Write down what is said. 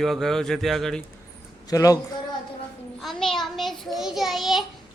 ગયો છે ત્યાં આગળ. ચલો. અમે સુઈ જઈએ.